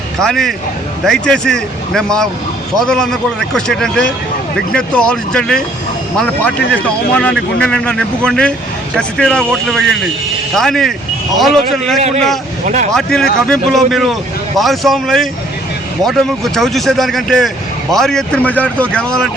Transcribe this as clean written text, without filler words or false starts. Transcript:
కానీ దయచేసి మేము మా సోదరులందరూ కూడా రిక్వెస్ట్ ఏంటంటే విజ్ఞతతో ఆలోచించండి. మన పార్టీ చేసిన అవమానాన్ని గుండె నిండా నింపుకోండి, కసితీరా ఓట్లు వేయండి. కానీ ఆలోచన లేకుండా పార్టీల కవ్వింపులో మీరు భాగస్వాములై ఓటమికి చవి చూసేదానికంటే భారీ ఎత్తున మెజారిటీతో గెలవాలంటే.